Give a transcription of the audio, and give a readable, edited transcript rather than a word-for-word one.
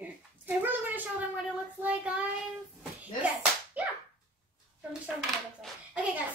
I really want to show them what it looks like, guys. This? Guys, yeah. Let me show them what it looks like. Okay, guys.